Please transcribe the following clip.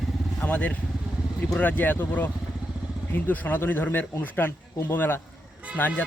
আমাদের ত্রিপুরা রাজ্যে এত বড় হিন্দু সনাতনী ধর্মের অনুষ্ঠান কুম্ভ মেলা, স্নান।